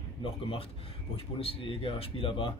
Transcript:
noch gemacht, wo ich Bundesligaspieler war.